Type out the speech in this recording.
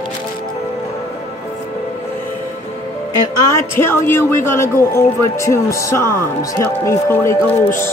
And I tell you, we're going to go over to Psalms. Help me, Holy Ghost.